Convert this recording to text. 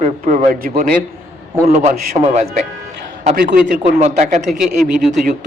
পরিবার জীবনের মূল্যবান সময় বাঁচবে। আপনি কুয়েতের কোন মন্তাকা থেকে এই ভিডিওতে যুক্ত?